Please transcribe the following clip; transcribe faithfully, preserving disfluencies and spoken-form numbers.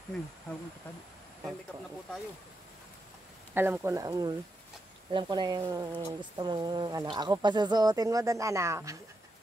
Hmm, hawak ng patali. Make up na po tayo. Alam ko na, um, alam ko na yung gusto mong, ano, ako pa susuotin mo doon, anak.